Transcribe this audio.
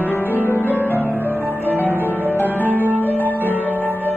(no speech)